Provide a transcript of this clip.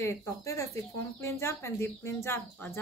Tokte si foam cleanser pen deep cleanser.